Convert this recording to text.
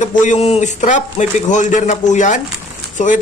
Ito po yung strap, may pick holder na po yan. So ito